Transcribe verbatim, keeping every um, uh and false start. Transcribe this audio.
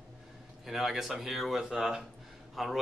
You know, I guess I'm here with uh, Roy.